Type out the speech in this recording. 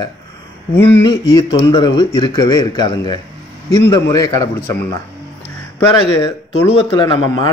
உண்ணி ஈ தொந்தரவு இருக்கவே இருக்காதுங்க இந்த முறையை கடைபிடிச்சோம்னா. பிறகு தொழுவத்தில் நம்ம மாடை.